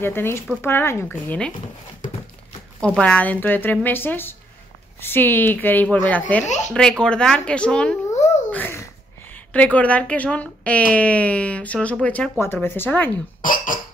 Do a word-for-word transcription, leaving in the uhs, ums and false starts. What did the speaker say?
Ya tenéis pues para el año que viene. O para dentro de tres meses, si queréis volver a hacer. Recordar que son... Recordar que son... Eh, solo se puede echar cuatro veces al año.